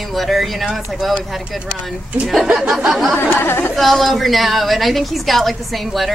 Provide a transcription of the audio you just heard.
Letter, you know, it's like, well, we've had a good run, you know, it's all over now. And I think he's got like the same letter.